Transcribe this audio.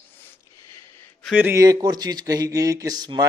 फिर ये एक और चीज़ कही गई कि।